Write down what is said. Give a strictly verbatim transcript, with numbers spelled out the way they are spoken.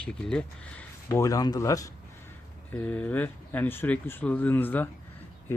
Şekilde boylandılar. Ee, ve yani sürekli suladığınızda.